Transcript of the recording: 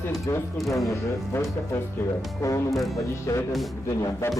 Związku Żołnierzy Wojska Polskiego, koło nr 21 Gdynia, Baby.